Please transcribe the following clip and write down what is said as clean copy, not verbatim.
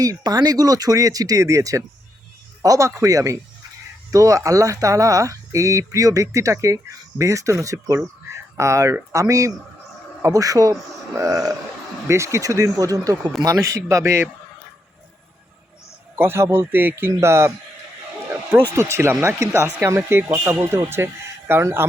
পানিগুলো ছড়িয়ে ছিটিয়ে দিয়েছেন। অবাক হই আমি। তো আল্লাহ তাআলা এই প্রিয় ব্যক্তিটাকে বেহেশত নসিব করুক। আর আমি অবশ্য বেশ কিছুদিন পর্যন্ত খুব মানসিকভাবে কথা বলতে কিংবা প্রস্তুত ছিলাম না, কিন্তু আজকে আমাকে কথা বলতে হচ্ছে, কারণ।